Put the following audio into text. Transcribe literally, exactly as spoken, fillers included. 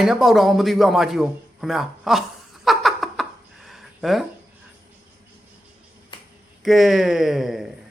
နဲ့ပေါက်တော့မသိဘူးအမကြီးအောင်ခင်ဗျာဟာဟမ်ကဲ။